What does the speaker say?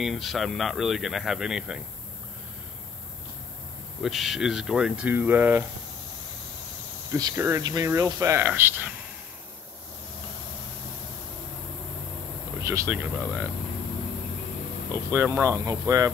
Means I'm not really going to have anything, which is going to discourage me real fast. I was just thinking about that. Hopefully I'm wrong. Hopefully I have